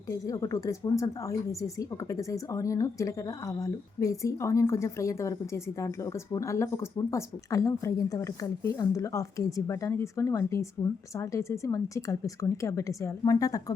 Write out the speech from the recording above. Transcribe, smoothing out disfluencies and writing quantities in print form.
పెట్టేసి ఒక 2-3 స్పూన్స్ అంత ఆయిల్ వేసేసి ఒక పెద్ద సైజు ఆనియన్, జీలకర్ర, ఆవాలు వేసి ఆనియన్ కొంచెం ఫ్రై అయ్యేంత వరకు చేసి దాంట్లో ఒక స్పూన్ అల్లం, ఒక స్పూన్ పసుపు. అల్లం ఫ్రై అయ్యేంత వరకు కలిపి అందులో హాఫ్ కేజీ బఠానీ తీసుకొని 1 tea spoon salt వేసేసి మంచిగా కలిపేసుకొని క్యాప్ పెట్టేసేయాలి. మంట తక్కువ.